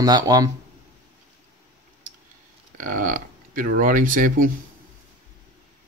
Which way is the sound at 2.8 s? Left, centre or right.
Right.